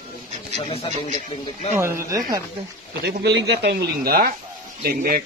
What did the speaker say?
Sanes dengdek-dengdek. Oh, dengdek teh. Kita pemilingga atau melingga dengdek.